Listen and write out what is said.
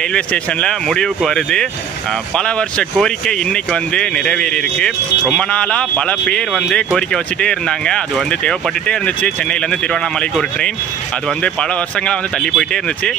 Railway ஸ்டேஷனில் முடிவுக்கு வருது. பல வருஷ கோரிக்கை இன்னைக்கு வந்து நிறைவேறி இருக்கு. ரொம்ப நாளாக பல பேர் வந்து கோரிக்கை வச்சுட்டே இருந்தாங்க. அது வந்து தேவைப்பட்டுட்டே இருந்துச்சு. சென்னையிலேருந்து திருவண்ணாமலைக்கு ஒரு ட்ரெயின், அது வந்து பல வருஷங்களாக வந்து தள்ளி போயிட்டே இருந்துச்சு.